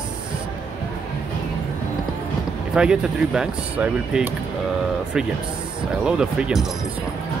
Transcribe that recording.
If I get to 3 banks, I will pick free games. I love the free games on this one.